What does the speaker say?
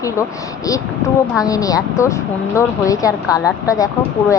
ছিল, একটুও ভাঙেনি, এত সুন্দর হয়েছে। আর কালারটা দেখো পুরো।